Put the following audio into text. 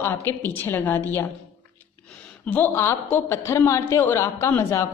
आपके पीछे लगा दिया। वो आपको पत्थर मारते और आपका मजाक।